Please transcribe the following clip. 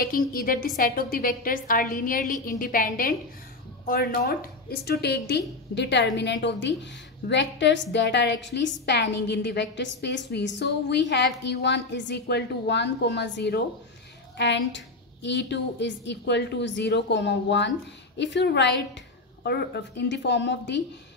Checking either the set of the vectors are linearly independent or not is to take the determinant of the vectors that are actually spanning in the vector space V. So we have E1 is equal to 1 comma 0 and E2 is equal to 0 comma 1. If you write or in the form of the